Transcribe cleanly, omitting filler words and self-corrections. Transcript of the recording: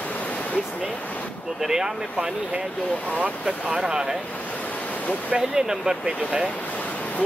इसमें जो दरिया में पानी है जो आँख तक आ रहा है, वो पहले नंबर पे जो है।